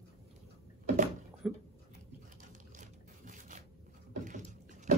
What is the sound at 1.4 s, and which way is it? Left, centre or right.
Speech, centre.